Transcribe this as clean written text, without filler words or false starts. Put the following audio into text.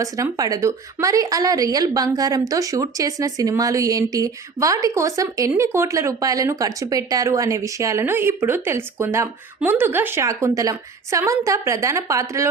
అవసరం పడదు. మరి అలా రియల్ బంగారంతో షూట్ చేసిన సినిమాలు ఏంటి, వాటి కోసం ఎన్ని కోట్ల రూపాయలను ఖర్చు పెట్టారు అనే విషయాలను ఇప్పుడు తెలుసుకుందాం. ముందుగా శాకుంతలం. సమంత ప్రధాన పాత్రలో.